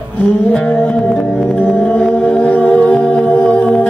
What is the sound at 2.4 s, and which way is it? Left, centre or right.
Music, left.